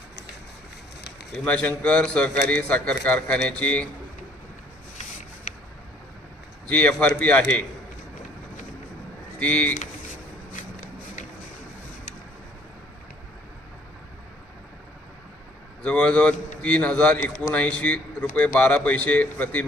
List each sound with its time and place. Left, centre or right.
1.5 s a man's voice: centre
6.7 s a man's voice: centre
9.4 s a man's voice: centre
15.8 s a man's voice: centre